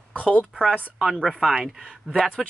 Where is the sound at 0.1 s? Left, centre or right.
Left.